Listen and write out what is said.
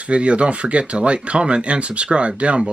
Video. Don't forget to like, comment, and subscribe down below.